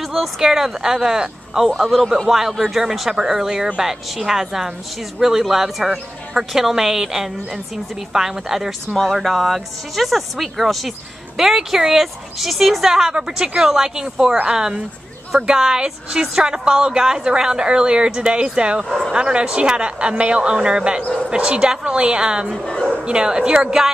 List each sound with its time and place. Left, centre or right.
0.0 s a sound: centre
0.4 s speech: centre
1.8 s speech: centre
2.2 s speech: centre
8.9 s a woman's voice: centre